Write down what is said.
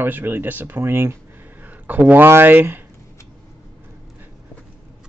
Was really disappointing. Kawhi.